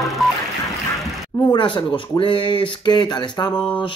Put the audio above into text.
Muy buenas amigos culés, ¿qué tal estamos?